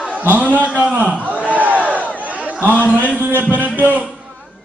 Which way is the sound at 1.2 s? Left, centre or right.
Right.